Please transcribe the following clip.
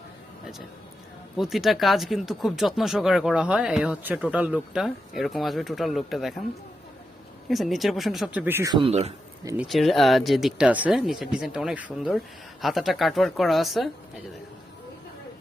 আচ্ছা, প্রতিটা কাজ কিন্তু খুব যত্ন সহকারে করা হয়। এই হচ্ছে টোটাল লুকটা, এরকম আসবে টোটাল লুকটা দেখান, ঠিক আছে। নিচের পোর্শনটা সবচেয়ে বেশি সুন্দর, নিচের যে দিকটা আছে, নিচের ডিজাইনটা অনেক সুন্দর। হাতাটা কাটওয়ার্ক করা আছে, এই যে দেখেন।